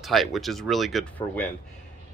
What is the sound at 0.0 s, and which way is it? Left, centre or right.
Speech, centre.